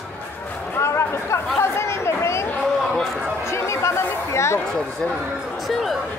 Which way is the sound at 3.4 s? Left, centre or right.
Left.